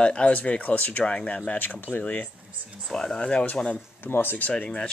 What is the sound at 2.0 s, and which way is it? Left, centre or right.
Speech, left.